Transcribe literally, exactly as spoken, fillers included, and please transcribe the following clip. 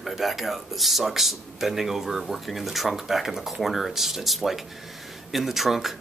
My back out. This sucks. Bending over, working in the trunk back in the corner. It's, it's like in the trunk.